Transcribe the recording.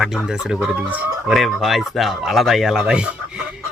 ডিম দেওয়া শুরু করে দিয়েছি। ওরে ভাই সাহেব, আলাদাই আলাদাই।